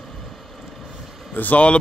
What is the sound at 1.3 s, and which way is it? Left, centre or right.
Speech, centre.